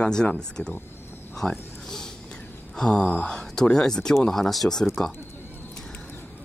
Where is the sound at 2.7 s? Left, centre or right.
Centre.